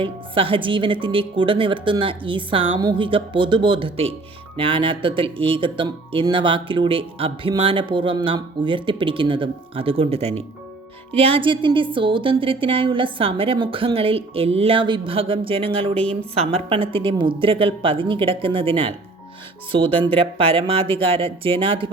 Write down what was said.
സഹജീവനത്തിന്റെ കുട നിവർത്തുന്ന ഈ സാമൂഹിക പൊതുബോധത്തെ നാനാത്വത്തിൽ ഏകത്വം എന്ന വാക്കിലൂടെ അഭിമാനപൂർവ്വം നാം ഉയർത്തിപ്പിടിക്കുന്നതും അതുകൊണ്ട് തന്നെ. രാജ്യത്തിന്റെ സ്വാതന്ത്ര്യത്തിനായുള്ള സമരമുഖങ്ങളിൽ എല്ലാ വിഭാഗം ജനങ്ങളുടെയും സമർപ്പണത്തിന്റെ മുദ്രകൾ പതിഞ്ഞുകിടക്കുന്നതിനാൽ സ്വതന്ത്ര പരമാധികാര ജനാധിപത്യ.